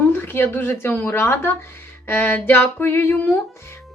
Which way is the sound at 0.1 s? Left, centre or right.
Left.